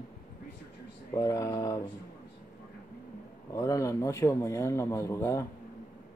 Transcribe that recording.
Para ahora en la noche o mañana en la madrugada.